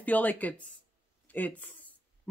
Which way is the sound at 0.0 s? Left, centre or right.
Left.